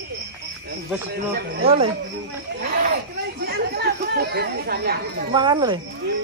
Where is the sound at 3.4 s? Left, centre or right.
Right.